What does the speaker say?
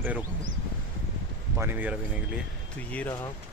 पे रुका हूँ पानी वगैरह पीने के लिए। तो ये रहा।